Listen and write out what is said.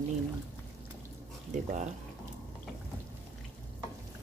Diba?